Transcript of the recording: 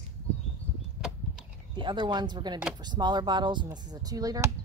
The other ones were going to be for smaller bottles, and this is a 2-liter.